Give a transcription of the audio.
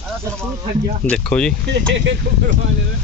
देखो जी।